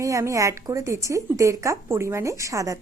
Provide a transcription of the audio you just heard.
আমি অ্যাড করে দিচ্ছি 1.5 কাপ পরিমাণে সাদা।